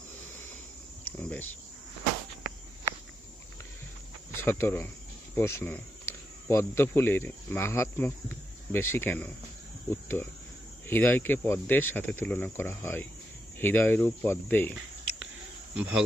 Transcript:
বেশ। 17 প্রশ্ন, পদ্মফুলের মাহাত্ম্য বেশি কেন? উত্তর, হৃদয়কে পদ্মের সাথে তুলনা করা হয়। হৃদয়রূপ পদ্মে।